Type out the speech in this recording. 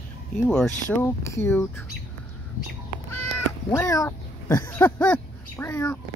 You are so cute. Wow. Wow.